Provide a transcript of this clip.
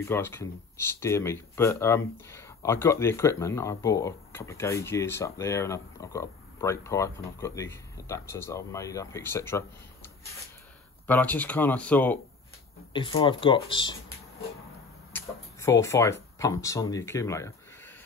You guys can steer me. But I got the equipment. I bought a couple of gauges up there, and I've got a brake pipe, and I've got the adapters that I've made up, etc. But I just kind of thought, if I've got 4 or 5 pumps on the accumulator,